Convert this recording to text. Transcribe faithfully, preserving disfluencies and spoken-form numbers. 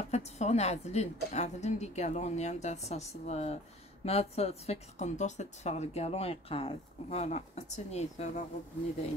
قد فغن عدلن عدلن les galons عندها تصاصد ما تفك القندور تدفع ال galon يقعد. Voilà، الثاني la robe ني.